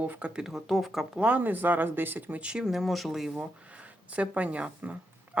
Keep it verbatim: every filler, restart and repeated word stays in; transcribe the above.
Підготовка, плани. Зараз десять мечів неможливо. Це понятно.